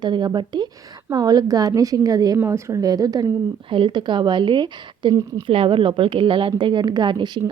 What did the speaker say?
కాబట్టి మా వాళ్ళకి గార్నిషింగ్ అది ఏం అవసరం లేదు. దానికి హెల్త్ కావాలి, దాని ఫ్లేవర్ లోపలికి వెళ్ళాలి, అంతేగాని గార్నిషింగ్.